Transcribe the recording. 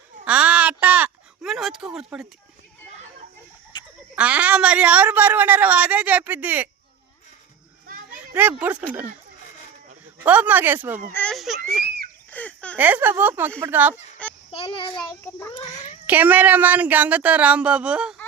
అట్టా మనం వచ్చుకోకూడదు పడుద్ది. మరి ఎవరు బరువు ఉన్నారో అదే చెప్పిద్ది. రేపు పొడుచుకుంటారు. ఓపు మాకు ఏసు బాబు, ఏసు బాబు, ఓపు మాకు ఇప్పుడు. కెమెరామ్యాన్ గంగతో రాంబాబు.